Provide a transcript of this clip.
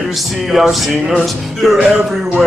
You see our singers, they're everywhere.